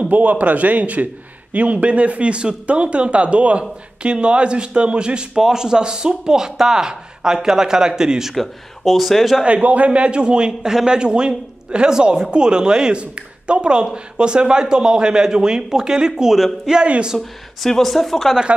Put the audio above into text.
Boa pra gente e um benefício tão tentador que nós estamos dispostos a suportar aquela característica. Ou seja, é igual remédio ruim. Remédio ruim resolve, cura, não é isso? Então pronto, você vai tomar o remédio ruim porque ele cura. E é isso. Se você focar na